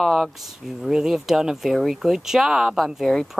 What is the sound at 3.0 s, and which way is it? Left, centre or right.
Speech, centre.